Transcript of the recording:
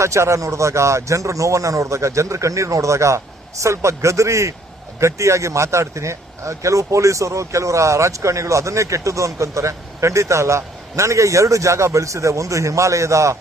ಭ್ರಷ್ಟಾಚಾರ ನೋಡಿದಾಗ, ಜನರ ನೋವನ್ನ ನೋಡಿದಾಗ, ಜನರ ಕಣ್ಣೀರು ನೋಡಿದಾಗ ಸ್ವಲ್ಪ ಗದರಿ ಗಟ್ಟಿಯಾಗಿ ಮಾತಾಡ್ತೀನಿ. ಕೆಲವು ಪೊಲೀಸರು, ಕೆಲವು ರಾಜಕಾರಣಿಗಳು ಅದನ್ನೇ ಕೆಟ್ಟದ್ದು ಅನ್ಕೊಂತಾರೆ. ಖಂಡಿತ ಅಲ್ಲ. ನನಗೆ ಎರಡು ಜಾಗ ಬೆಳೆಸಿದೆ. ಒಂದು ಹಿಮಾಲಯದ.